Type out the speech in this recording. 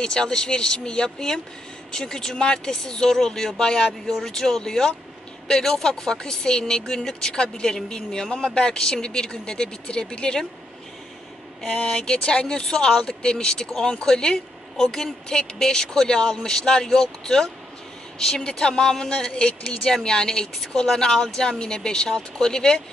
Hiç alışverişimi yapayım. Çünkü cumartesi zor oluyor. Bayağı bir yorucu oluyor. Böyle ufak ufak Hüseyin'le günlük çıkabilirim, bilmiyorum ama belki şimdi bir günde de bitirebilirim. Geçen gün su aldık demiştik 10 koli. O gün tek 5 koli almışlar, yoktu. Şimdi tamamını ekleyeceğim, yani eksik olanı alacağım yine 5-6 koli ve